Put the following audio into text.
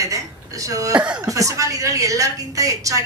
ಇದೆ. So first of all, ಇದರಲ್ಲಿ ಎಲ್ಲರಿಗಿಂತ ಹೆಚ್ಚಾಗಿ.